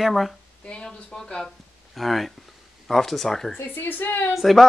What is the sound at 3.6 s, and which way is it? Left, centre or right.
Speech, left.